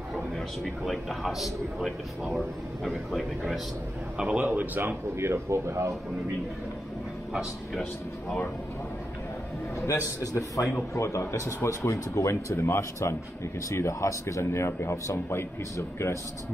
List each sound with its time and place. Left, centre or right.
0.8 s a man's voice: centre
4.2 s a man's voice: right
5.1 s speech: right
9.8 s a man's voice: left
10.7 s speech: left